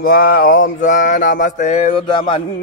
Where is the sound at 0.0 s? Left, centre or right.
Left.